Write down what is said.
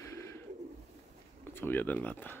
Tu jeden lata.